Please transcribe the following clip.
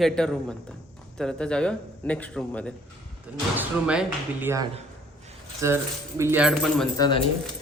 Theatre room म्हणतात. तर आता जाऊया नेक्स्ट रूममध्ये. तर नेक्स्ट रूम आहे बिलियार्ड. तर बिलियार्ड पण म्हणतात आणि.